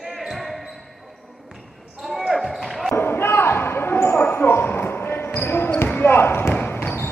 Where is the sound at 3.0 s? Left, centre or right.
Left.